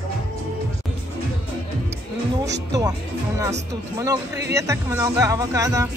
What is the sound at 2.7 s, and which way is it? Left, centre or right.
Speech, centre.